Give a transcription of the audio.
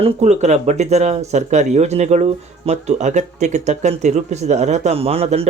ಅನುಕೂಲಕರ ಬಡ್ಡಿದರ, ಸರ್ಕಾರಿ ಯೋಜನೆಗಳು ಮತ್ತು ಅಗತ್ಯಕ್ಕೆ ತಕ್ಕಂತೆ ರೂಪಿಸಿದ ಅರ್ಹತಾ ಮಾನದಂಡ.